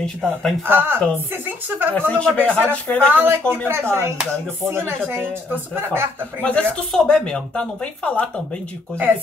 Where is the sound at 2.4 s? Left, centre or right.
Right.